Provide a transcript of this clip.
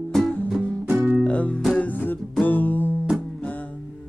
Invisible man.